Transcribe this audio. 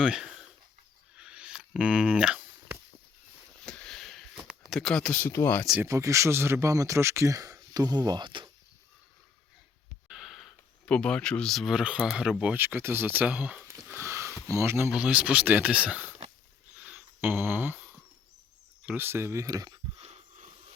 Ой. Ня. Така то ситуація. Поки що з грибами трошки туговато. Побачив зверха грибочка, то за цього можна було і спуститися. О, красивий гриб.